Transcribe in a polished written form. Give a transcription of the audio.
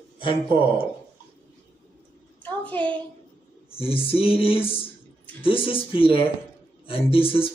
And Paul. Okay. You see this? This is Peter and this is